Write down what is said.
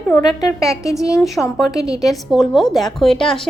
প্রোডাক্টের প্যাকেজিং সম্পর্কে ডিটেলস বলবো। দেখো, এটা আসে।